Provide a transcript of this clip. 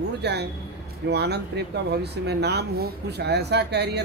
जाएं जो आनंद प्रेप का भविष्य में नाम हो, कुछ ऐसा कैरियर।